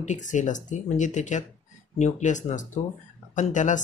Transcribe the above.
Sale असते, म्हणजे त्याच्यात न्यूक्लियस नसतो, पण त्याला.